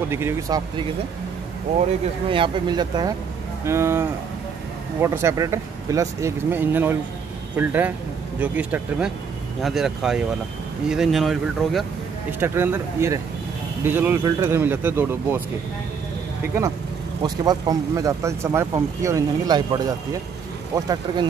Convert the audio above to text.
दिख रही होगी साफ तरीके से। और एक इसमें यहाँ पे मिल जाता है water separator, plus एक इसमें engine oil filter है जो कि इस ट्रैक्टर में यहाँ दे रखा है ये वाला। ये तो engine oil filter हो गया। इस ट्रैक्टर के अंदर ये रहे diesel oil filter इधर मिल जाता है दो दो बॉस के, ठीक है ना। उसके बाद पंप में जाता है, जिससे हमारे पंप की और इंजन की लाइफ बढ़ जाती है। और ट्रैक्टर के।